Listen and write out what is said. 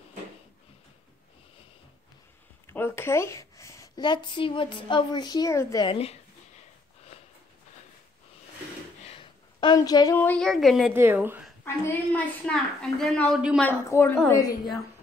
Okay, let's see what's over here then. Jaden, what you're gonna do? I'm getting my snack, and then I'll do my recording video.